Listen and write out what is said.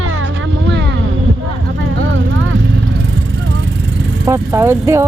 Pog tawv tiag.